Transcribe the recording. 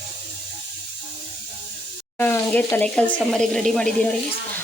ಹಂಗೆ ತಲೆಕಾಲು ಸಾಂಬಾರಿಗೆ ರೆಡಿ ಮಾಡಿದ್ದೀನಿ ನೋಡಿ.